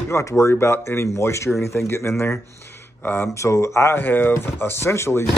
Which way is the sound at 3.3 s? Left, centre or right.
Left.